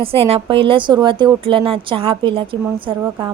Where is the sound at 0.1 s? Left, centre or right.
Right.